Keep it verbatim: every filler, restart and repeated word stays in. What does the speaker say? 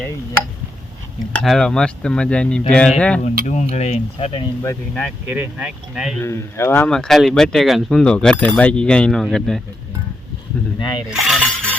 આવી જાય. હાલો, મસ્ત મજાની ભેળ છે. ટમેટું ને ડુંગળી ને ચટણી ને બધું નાખ ઘરે નાખીને આવી. હમ, હવે આમાં ખાલી બટેકા ને સુંદો ઘટે, બાકી કઈ ન ઘટે. નાઈ રહી.